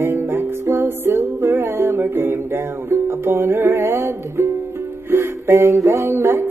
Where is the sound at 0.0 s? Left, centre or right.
Right.